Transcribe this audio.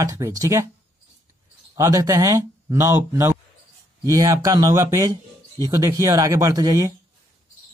8 page, ठीक है। अब देखते हैं 9, ये है आपका 9वां पेज, इसको देखिए और आगे बढ़ते जाइए।